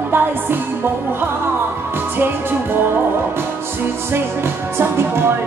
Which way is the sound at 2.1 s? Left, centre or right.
Right.